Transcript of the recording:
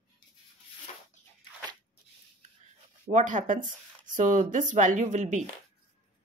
What happens? So this value will be